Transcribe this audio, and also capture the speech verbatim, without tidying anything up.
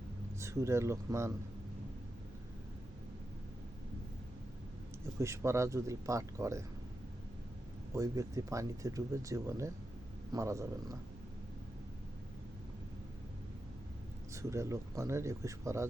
সূরা লোকমান একুশ পারা যদি পাঠ করে, ওই ব্যক্তি পানিতে ডুবে জীবনে মারা যাবেন না। সূরা লোকমানের একুশ পারা।